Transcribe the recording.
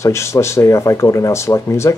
So just let's say if I go to now select music.